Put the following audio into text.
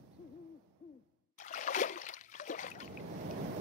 (no speech)